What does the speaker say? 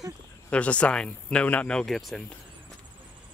There's a sign. No, not Mel Gibson.